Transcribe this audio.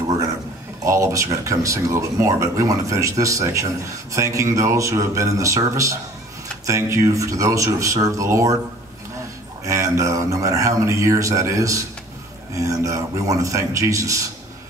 All of us are going to come and sing a little bit more, but we want to finish this section thanking those who have been in the service. Thank you to those who have served the Lord. And no matter how many years that is, and we want to thank Jesus.